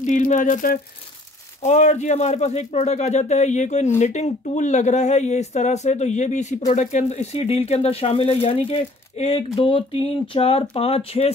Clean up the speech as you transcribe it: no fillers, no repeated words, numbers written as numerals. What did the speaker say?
Deal में आ जाता है। और जी हमारे पास एक प्रोडक्ट आ जाता है, ये कोई निटिंग टूल लग रहा है ये इस तरह से, तो ये भी इसी प्रोडक्ट के अंदर, इसी डील के अंदर शामिल है। यानी कि 1 2 3 4 5 6।